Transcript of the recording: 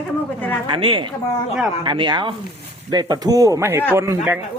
อันนี้เอาได้ปลาทูมาให้ปนแบ่ง